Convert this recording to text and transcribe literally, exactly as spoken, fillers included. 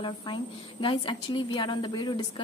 Are fine. Guys, actually we are on the way to discuss.